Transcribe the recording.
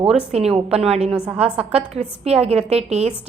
ತೋರಿಸ್ತೀನಿ ಓಪನ್ ಮಾಡಿನೂ ಸಹ. ಸಖತ್ ಕ್ರಿಸ್ಪಿಯಾಗಿರುತ್ತೆ, ಟೇಸ್ಟಿ.